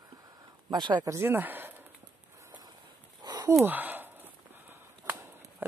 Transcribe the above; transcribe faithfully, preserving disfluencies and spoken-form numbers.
Большая корзина. Фу.